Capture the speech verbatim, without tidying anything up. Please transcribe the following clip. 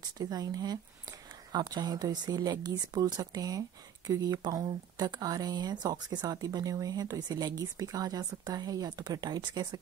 Design है। आप चाहें तो इसे लेगीज बोल सकते हैं क्योंकि ये पाँव तक आ रहे हैं, सॉक्स के साथ ही बने हुए हैं, तो इसे लेगीज भी कहा जा सकता है या तो फिर टाइट्स कह सकते।